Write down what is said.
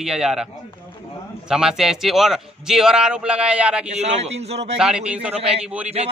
दिया जा रहा। समस्या इस चीज और जी और आरोप लगाया जा रहा कि ये लोग 350 रुपए की बोरी बेच।